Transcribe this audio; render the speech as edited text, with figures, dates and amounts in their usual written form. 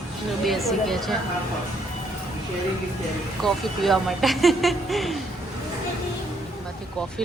બેસી ગયા છે કોફી પીવા માટે. માંથી કોફી.